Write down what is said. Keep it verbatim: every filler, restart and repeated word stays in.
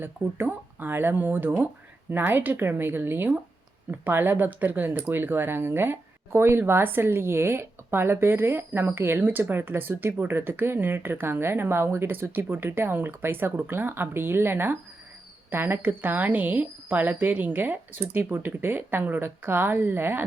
கூட்டம் அலமோதும். ஞாயிற்றுக்கிழமைகள்லேயும் பல பக்தர்கள் இந்த கோயிலுக்கு வராங்கங்க. கோயில் வாசல்லையே பல பேர் நமக்கு எலுமிச்சை பழத்தில் சுற்றி போடுறதுக்கு நின்றுட்டுருக்காங்க. நம்ம அவங்கக்கிட்ட சுற்றி போட்டுக்கிட்டு அவங்களுக்கு பைசா கொடுக்கலாம். அப்படி இல்லைன்னா தனக்கு தானே பல பேர் இங்கே சுற்றி போட்டுக்கிட்டு தங்களோட காலில்.